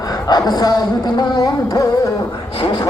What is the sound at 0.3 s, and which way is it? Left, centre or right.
Carnatic music, left.